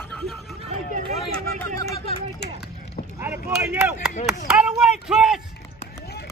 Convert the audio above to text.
Right there, right there, right there, right there, right there. Atta boy, you. Out of way, Chris!